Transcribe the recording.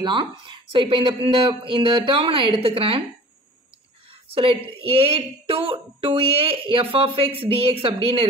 So இப்போ இந்த டேர்மை நான் எடுத்துக்கிறேன். So let a to 2a f of x dx அப்படின்னு.